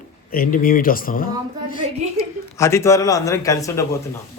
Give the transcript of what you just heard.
ఏంటి మేము ఇటు వస్తామా? అతి త్వరలో అందరం కలిసి ఉండబోతున్నాం.